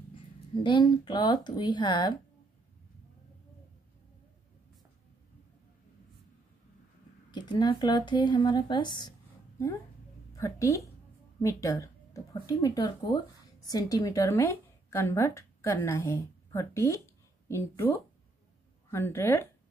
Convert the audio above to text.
Then cloth we have, कितना cloth है हमारे पास, 40 मीटर। तो 40 मीटर को सेंटीमीटर में कन्वर्ट करना है। 40 इंटू 100।